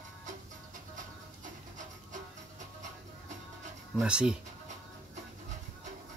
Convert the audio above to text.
Masih.